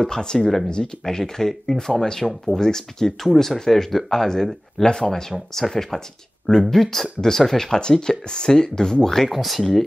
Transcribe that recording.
Pratique de la musique, j'ai créé une formation pour vous expliquer tout le solfège de A à Z, la formation Solfège Pratique. Le but de Solfège Pratique, c'est de vous réconcilier.